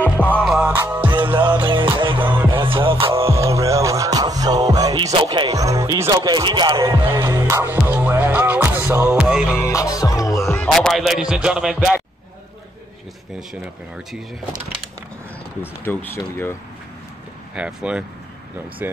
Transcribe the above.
All my they love me, they gon' answer for a real one. I'm so wavy. He's okay. He's okay. He got it. I'm so wavy. I'm so wavy. I'm so wavy. All right, ladies and gentlemen, that. Just finishing up at Artesia. It was a dope show, yo. Have fun. You know what I'm saying?